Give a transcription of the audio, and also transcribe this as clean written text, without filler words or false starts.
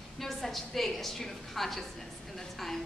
No such thing as stream of consciousness in the time.